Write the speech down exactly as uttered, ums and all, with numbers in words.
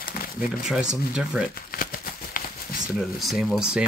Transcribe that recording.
Make them try something different instead of the same old, same.